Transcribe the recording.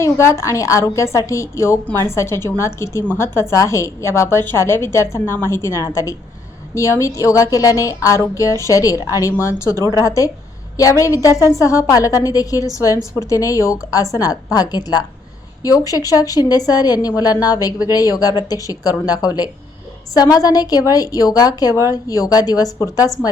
युगात आणि आरोग्यासाठी योग माणसाच्या जीवनात किती महत्त्वाचा आहे याबाबत शालेय विद्यार्थ्यांना माहिती देण्यात आली. नियमित योगा केल्याने आरोग्य, शरीर आणि मन सुदृढ राहते. यावेळी विद्यार्थ्यांसह पालकांनी देखील स्वयंस्फूर्तीने योग आसनात भाग घेतला. योग शिक्षक शिंदे सर यांनी मुलांना वेगवेगळे योगा प्रात्यक्षिक करून दाखवले. समाजाने केवळ योगा दिवस पुरताच.